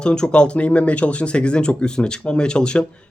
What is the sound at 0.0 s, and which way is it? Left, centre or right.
Speech, centre.